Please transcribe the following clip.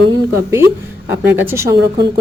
রঙিন কপি আপনার কাছে সংরক্ষণ।